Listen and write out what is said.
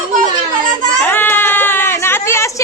হ্যাঁ, নাতি আসছে।